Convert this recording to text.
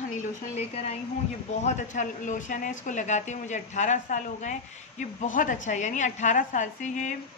Honey lotion लेकर आई हूँ। ये बहुत अच्छा लोशन है, इसको लगाते हुए मुझे 18 साल हो गए हैं। ये बहुत अच्छा है, यानी 18 साल से ये।